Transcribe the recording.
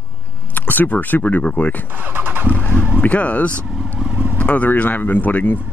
Super, super duper quick. Because of the reason I haven't been putting